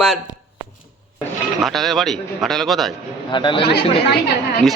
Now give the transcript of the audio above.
ঘাটালের বাড়ি? ঘাটালে কোথায়? ঘাটালে।